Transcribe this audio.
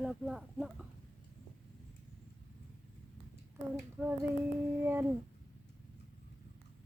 รอบๆเนาะ ต้นทุเรียน